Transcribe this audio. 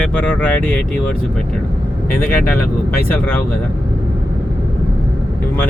Paper వాడు రాయడు, ఏటీ వాడు చూపెట్టాడు. ఎందుకంటే వాళ్ళకు పైసలు రావు కదా. ఇప్పుడు మన.